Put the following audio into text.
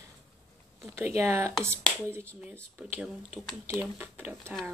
Vou pegar esse coisa aqui mesmo, porque eu não tô com tempo pra tá.